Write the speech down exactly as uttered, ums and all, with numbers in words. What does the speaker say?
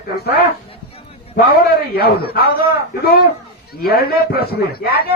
ಅಂತ ಪೌಡರ್ ಯಾವುದು? ಹೌದು. ಇದು ಎರಡನೇ ಪ್ರಶ್ನೆ. ಯಾಕೆ?